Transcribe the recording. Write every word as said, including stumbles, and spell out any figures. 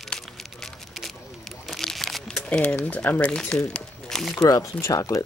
And I'm ready to grub some chocolate.